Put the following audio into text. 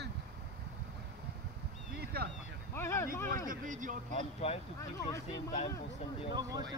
Peter, my hand, my hand. The video, okay? I'm trying to keep the same time for Sunday also.